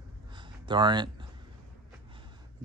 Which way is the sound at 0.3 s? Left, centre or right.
Centre.